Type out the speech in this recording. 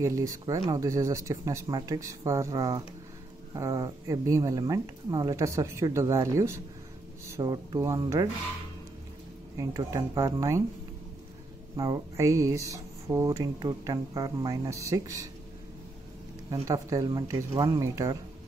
Le square. Now this is a stiffness matrix for a beam element. Now let us substitute the values. So 200 into 10 power 9. Now I is 4 into 10 power minus 6. Length of the element is 1 meter.